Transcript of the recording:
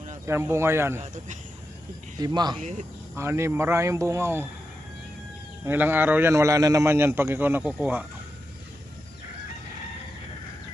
Yan bunga yan. Lima. Anim, maraming bunga oh. Ang ilang araw yan, wala na naman yan pag ikaw nakukuha.